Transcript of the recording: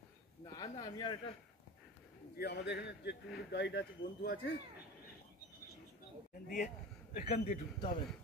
না না, আমি আর এটা যে আমাদের এখানে যে ট্যুর গাইড আছে, বন্ধু আছে, এখান দিয়ে ঢুকতে হবে।